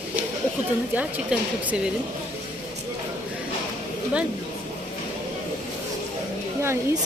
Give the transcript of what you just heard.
Okutanı gerçekten çok severim. Ben yani.